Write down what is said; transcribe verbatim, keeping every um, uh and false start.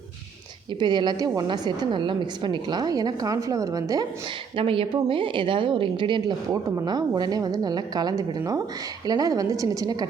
இப்போ இது எல்லாத்தையும் ஒன்றா சேர்த்து நல்லா மிக்ஸ் பண்ணிக்கலாம். ஏன்னா கார்ன்ஃப்ளவர் வந்து நம்ம எப்போவுமே ஏதாவது ஒரு இன்க்ரீடியண்ட்டில் போட்டோம்னா உடனே வந்து நல்லா கலந்து விடணும். இல்லைன்னா அது வந்து சின்ன சின்ன கட்.